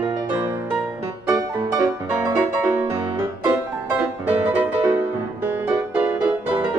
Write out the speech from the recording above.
(no speech)